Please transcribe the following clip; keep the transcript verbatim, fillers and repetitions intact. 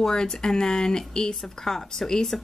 Swords and then Ace of Cups. So Ace of